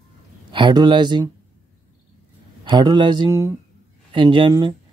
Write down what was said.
Hydrolysing enzyme में।